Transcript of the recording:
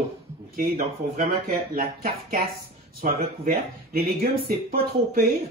OK? Donc, il faut vraiment que la carcasse soit recouverte. Les légumes, c'est pas trop pire.